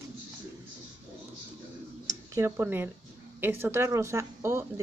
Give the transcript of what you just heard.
Quiero poner esta otra rosa o de